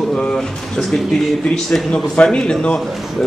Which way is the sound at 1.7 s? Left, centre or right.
Centre.